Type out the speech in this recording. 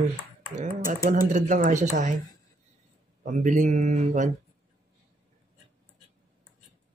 At 100 lang ayos sa akin. Pambiling, kan.